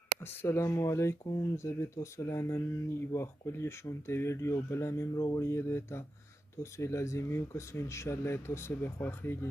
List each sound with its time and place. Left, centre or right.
0.2 s speech: left